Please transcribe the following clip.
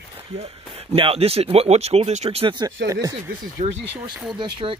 Yep. Now, this is what school district is this? So this is Jersey Shore School District.